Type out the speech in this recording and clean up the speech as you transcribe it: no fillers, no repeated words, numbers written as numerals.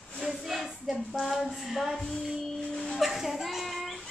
This is the Bugs Bunny. Charan!